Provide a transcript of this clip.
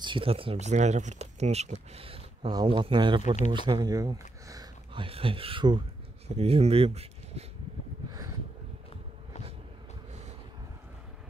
Сөйтіп біздің аэропорт тып тыныш қой. Алматының аэропортын көрсең, айқай шу, үйренбегенмін.